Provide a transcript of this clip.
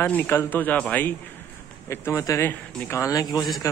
निकल तो जा भाई, एक तो मैं तेरे निकालने की कोशिश कर।